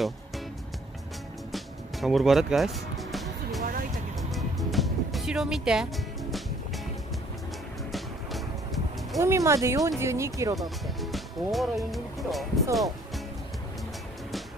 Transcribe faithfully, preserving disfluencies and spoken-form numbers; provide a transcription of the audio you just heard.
Campur barat, guys. 後ろ見て。海までよんじゅうにキロだって。そう。